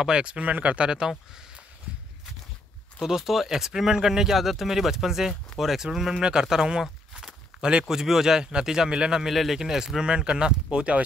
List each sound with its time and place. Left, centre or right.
0.0 s speech: centre
1.9 s walk: right
3.0 s speech: centre
9.3 s speech: centre
9.6 s speech: centre